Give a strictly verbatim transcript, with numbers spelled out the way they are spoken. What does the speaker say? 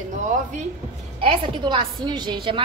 Nove. Essa aqui do lacinho, gente, é